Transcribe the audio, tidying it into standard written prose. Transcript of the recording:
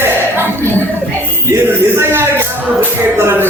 నేను నిజంగా గ్యాప్.